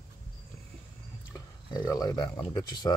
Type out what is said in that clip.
Here you go, lay down. Let me get your side.